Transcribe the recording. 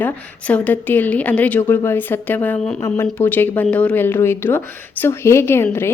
ಸವದತ್ತಿಯಲ್ಲಿ ಅಂದರೆ ಜೋಗುಳಬಾವಿ ಸತ್ಯವ ಅಮ್ಮನ ಪೂಜೆಗೆ ಬಂದವರು ಎಲ್ಲರೂ ಇದ್ದರು. ಸೊ ಹೇಗೆ ಅಂದರೆ.